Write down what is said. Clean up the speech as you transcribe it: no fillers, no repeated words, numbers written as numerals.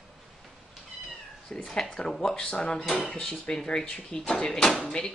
So this cat's got a watch sign on her because she's been very tricky to do anything medical.